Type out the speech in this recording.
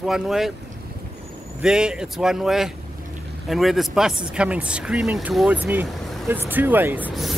One way, there it's one way, and where this bus is coming screaming towards me, it's two ways.